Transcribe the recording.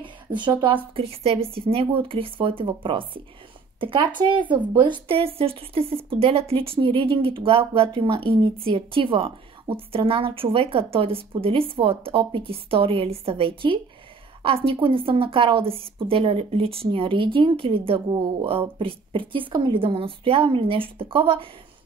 Защото аз открих себе си в него и открих своите въпроси. Така че за в бъдеще също ще се споделят лични ридинги тогава, когато има инициатива от страна на човека той да сподели своят опит, история или съвети. Аз никой не съм накарала да си споделя личния ридинг или да го притискам или да му настоявам или нещо такова.